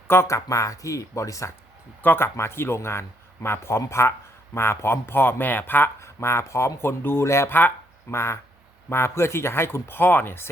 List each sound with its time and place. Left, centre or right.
0.1 s speech: left
2.0 s speech: left
2.2 s speech: left